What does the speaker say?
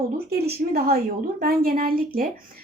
olur. Gelişimi daha iyi olur. Ben genellikle